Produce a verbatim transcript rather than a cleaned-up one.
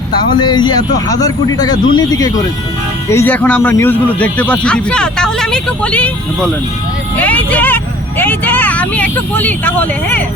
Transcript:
তাহলে এই যে এত হাজার কোটি টাকা দুর্নীতি কে করেছে? এই যে এখন আমরা নিউজগুলো দেখতে পাচ্ছি টিভিতে। আচ্ছা, তাহলে আমি একটু বলি। বলেন। এই যে এই যে আমি একটু বলি তাহলে, হ্যাঁ।